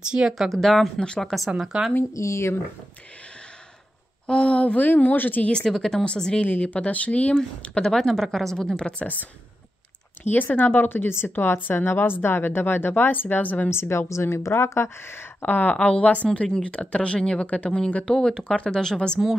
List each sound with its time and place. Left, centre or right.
0.1 s speech: right
0.5 s speech: centre
0.9 s speech: centre
1.7 s speech: centre
2.1 s speech: left
4.3 s speech: left
5.7 s speech: centre
6.4 s speech: left
7.8 s speech: centre
10.5 s a woman's voice: left
13.7 s speech: left
15.4 s speech: left; by 19.1 s centre